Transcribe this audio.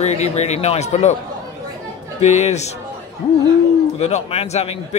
Really, really nice. But look, beers. Woohoo! The Knotman's having